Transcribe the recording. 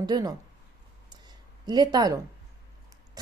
De nom. L'étalon.